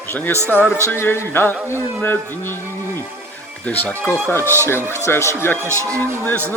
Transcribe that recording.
Że nie starczy jej na inne dni. Gdy zakochać się chcesz w jakiś inny znów.